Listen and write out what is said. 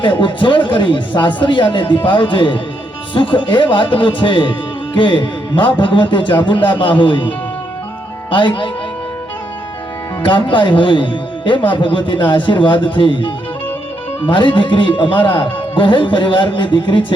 ઉજ્જવળ કરી સાસરિયાને દીપાવજે. સુખ એ વાતનું છે કે માં ભગવતી ચામુંડામાં હોય, આ કામબાઈ હોય, એ માં ભગવતીના આશીર્વાદથી મારી દીકરી અમારા ગોહેલ પરિવારની દીકરી છે.